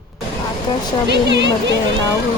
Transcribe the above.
ಆಕಾಶ ಭೂಮಿ ಮಧ್ಯೆ ನಾವು.